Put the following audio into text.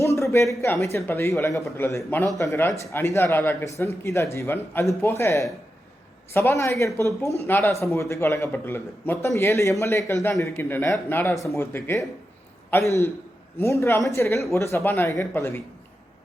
3 பேருக்கு அமைச்சர் பதவி வழங்கப்பட்டுள்ளது. மனோ தங்கராஜ், அனிதா ராதாகிருஷ்ணன், கீதா ஜீவன். அது போக சபாநாயகர் பொறுப்பும் நாடார் சமூகத்துக்கு வழங்கப்பட்டுள்ளது. மொத்தம் 7 எம்எல்ஏக்கள் தான் இருக்கின்றனர் நாடார் சமூகத்துக்கு. அதில் 3 அமைச்சர்கள், ஒரு சபாநாயகர் பதவி.